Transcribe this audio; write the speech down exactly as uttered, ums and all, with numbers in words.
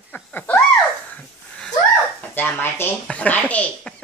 What's that, Marty? Marty!